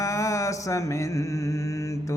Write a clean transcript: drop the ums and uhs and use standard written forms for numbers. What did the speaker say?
समेन्तु।